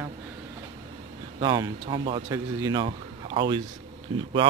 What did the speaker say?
Tomball, Texas, you know, always, we.